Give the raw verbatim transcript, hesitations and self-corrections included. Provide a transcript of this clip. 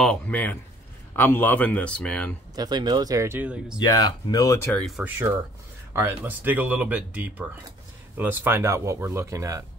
Oh man, I'm loving this, man. Definitely military too. Like this. Yeah, military for sure. All right, let's dig a little bit deeper. Let's find out what we're looking at.